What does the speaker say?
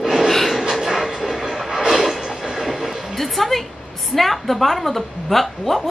Did something snap the bottom of the, but what